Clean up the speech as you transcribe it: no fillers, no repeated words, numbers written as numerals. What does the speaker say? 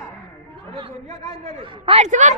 हर्षवा।